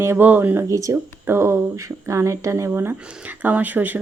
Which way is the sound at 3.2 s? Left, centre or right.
Right.